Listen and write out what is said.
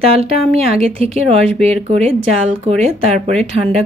তালটা আমি আগে থেকে রস বের করে জাল করে তারপরে ঠান্ডা